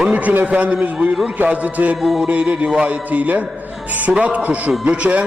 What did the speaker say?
Onun için Efendimiz buyurur ki Hazreti Ebu Hureyre rivayetiyle surat kuşu, göçeyen